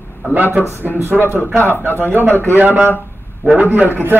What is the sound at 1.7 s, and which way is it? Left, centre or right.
Speech, left.